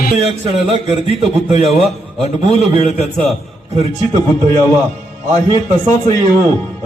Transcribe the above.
या क्षणाला गर्दीत बुद्ध यावा, अनमोल वेळ त्याचा खर्चित बुद्ध यावा, आहे तसाच येवो.